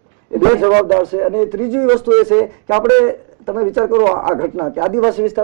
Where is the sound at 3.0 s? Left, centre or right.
Centre.